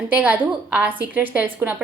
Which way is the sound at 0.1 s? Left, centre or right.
Right.